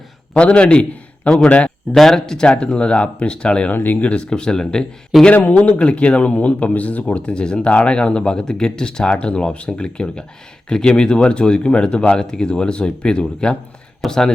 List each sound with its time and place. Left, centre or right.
0.3 s a man's voice: left
2.0 s speech: centre
3.7 s speech: left
4.0 s speech: left
5.1 s speech: centre
5.5 s speech: left
14.0 s speech: centre